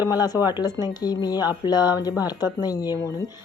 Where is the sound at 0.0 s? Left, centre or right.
Centre.